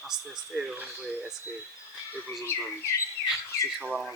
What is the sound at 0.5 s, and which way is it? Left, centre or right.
Speech, centre.